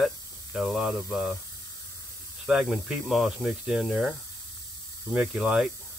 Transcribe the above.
Got a lot of sphagnum peat moss mixed in there, vermiculite.